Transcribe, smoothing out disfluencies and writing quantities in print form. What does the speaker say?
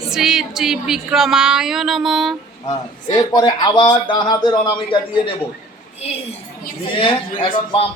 শ্রী ত্রিবিক্রমায় নমঃ। হ্যাঁ, এরপরে আবার ডান হাতের অনামিকা দিয়ে নেব, নিয়ে এখন বাম।